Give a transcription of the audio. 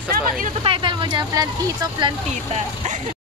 Dapat ito title mo dyan, Plantito, Plantita.